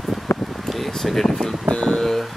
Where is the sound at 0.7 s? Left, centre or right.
Centre.